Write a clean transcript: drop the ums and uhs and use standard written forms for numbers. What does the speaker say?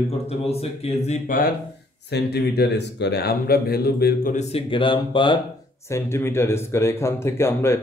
করতে বলছে KG পার centimetre স্কোয়ারে, আমরা ভ্যালু বের করেছি গ্রাম পার সেন্টিমিটার স্কোয়ার। এখান থেকে আমরা।